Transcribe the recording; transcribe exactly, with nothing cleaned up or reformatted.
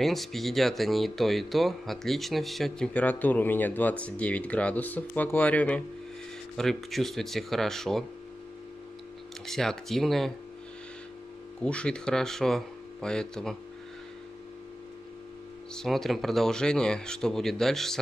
Принципе, едят они и то, и то. Отлично все. Температура у меня двадцать девять градусов в аквариуме. Рыбка чувствует себя хорошо. Вся активная. Кушает хорошо. Поэтому смотрим продолжение, что будет дальше.